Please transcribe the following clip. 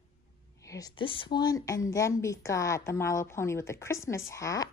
Here's this one, and then we got the My Little Pony with the Christmas hat.